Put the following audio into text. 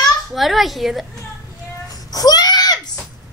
Why do I hear that? Crabs!